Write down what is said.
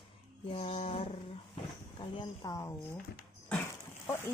Biar kalian tahu. Oh.